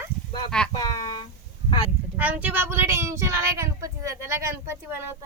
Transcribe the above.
बाप्पा. आमच्या बाबूला टेन्शन आलंय गणपतीचा, त्याला गणपती बनवता.